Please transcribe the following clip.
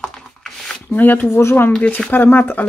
No ja tu włożyłam, wiecie, parę mat, ale